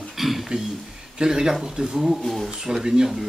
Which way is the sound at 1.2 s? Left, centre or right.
Centre.